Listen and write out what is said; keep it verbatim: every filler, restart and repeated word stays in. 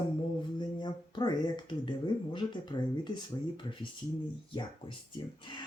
Замовлення проєкту, де ви можете проявити свої професійні якості.